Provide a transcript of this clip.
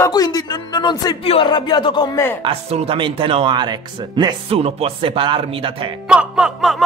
Ma quindi non sei più arrabbiato con me? Assolutamente no, Arex. Nessuno può separarmi da te. Ma.